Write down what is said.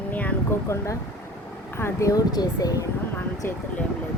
అన్నీ అనుకోకుండా ఆ దేవుడు చేసేయను, మన చేతుల్లో ఏం లేదు.